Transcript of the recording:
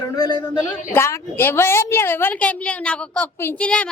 2500? ఏం లేవు, ఎవరికి ఏం లేవు. నాకు ఒక్కొక్క పింఛనే.